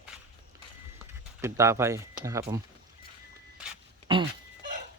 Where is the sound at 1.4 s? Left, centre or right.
Centre.